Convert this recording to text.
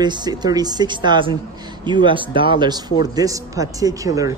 36,000 US dollars for this particular